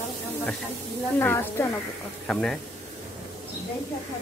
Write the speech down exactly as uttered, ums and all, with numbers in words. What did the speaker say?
না, আসছে না পোকা। সামনে আয়।